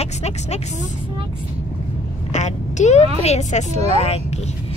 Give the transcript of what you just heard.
Next, next, next. Next, next. Aduh, princess lagi.